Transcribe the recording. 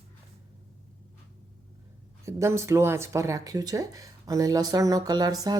એકદમ સ્લો આંચ પર રાખ્યું છે અને લસણનો કલર.